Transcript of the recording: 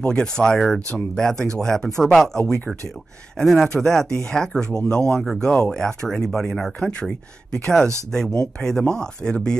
Get fired, some bad things will happen for about a week or two. And then after that, the hackers will no longer go after anybody in our country because they won't pay them off. It'll be